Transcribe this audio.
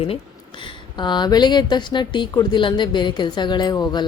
ಬೆಳಿಗ್ಗೆ ಎದ್ದ ತಕ್ಷಣ ಟೀ ಕುಡ್ದಿಲ್ಲ ಅಂದರೆ ಬೇರೆ ಕೆಲಸಗಳೇ ಹೋಗಲ್ಲ.